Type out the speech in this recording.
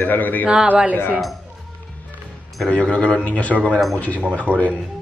¿Sabes lo que te quiero decir? Ah, vale, sí. Pero yo creo que los niños se lo comerán muchísimo mejor en...